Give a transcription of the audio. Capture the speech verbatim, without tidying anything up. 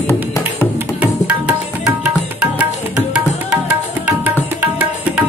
(no speech)